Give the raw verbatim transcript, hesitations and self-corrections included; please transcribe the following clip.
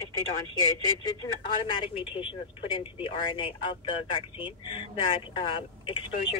If they don't adhere. It's, it's, it's an automatic mutation that's put into the R N A of the vaccine that um, exposure.